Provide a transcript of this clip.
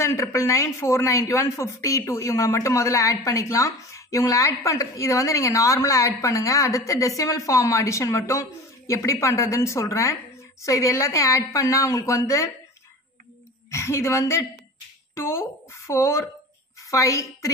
999, 491, 52 இவங்களை மட்டும் முதல்ல ஆட் பண்ணிக்கலாம். இவங்களை ஆட் பண்ணுற இதை வந்து நீங்கள் நார்மலாக ஆட் பண்ணுங்கள். அடுத்து decimal form addition மட்டும் எப்படி பண்ணுறதுன்னு சொல்கிறேன். ஸோ இது எல்லாத்தையும் ஆட் பண்ணால் உங்களுக்கு வந்து இது வந்து 2 4 5 3.